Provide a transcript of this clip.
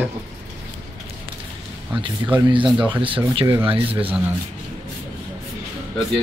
آنتی‌بیوتیکا رو می‌ریزن داخل سرم که به مریض بزنن.